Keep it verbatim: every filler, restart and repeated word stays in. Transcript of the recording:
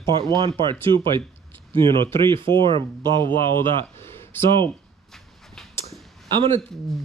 Part one, part two, part, you know, three, four, blah, blah, blah, all that. So I'm gonna